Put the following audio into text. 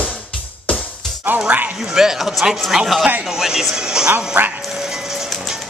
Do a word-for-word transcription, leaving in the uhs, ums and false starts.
All right. You bet. I'll take three dollars Okay. in a Wendy's. All right.